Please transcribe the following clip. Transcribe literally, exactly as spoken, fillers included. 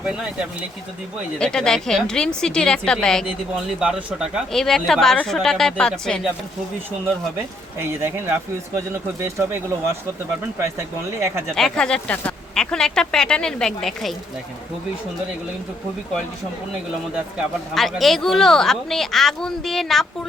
হবে না, এটা আমি লিখিত দিব। এই যে এটা দেখেন, ড্রিম সিটির একটা ব্যাগ। দিয়ে দিব অনলি বারোশো টাকা। এই ব্যাগটা বারোশো টাকায় পাচ্ছেন। যাবেন, খুবই সুন্দর হবে। এই যে দেখেন, রাফ ইউজ করার জন্য খুব বেস্ট হবে। এগুলো ওয়াশ করতে পারবেন। প্রাইস থাকবে অনলি এক হাজার এক হাজার টাকা। এখন একটা প্যাটার্নের ব্যাগ দেখাই। দেখেন, খুবই সুন্দর। এগুলো কিন্তু খুবই কোয়ালিটি সম্পূর্ণ। এগুলোর মধ্যে আজকে আবার আর ধামাকা এগুলো আপনি আগুন দিয়ে না।